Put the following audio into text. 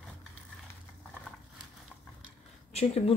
Çünkü bu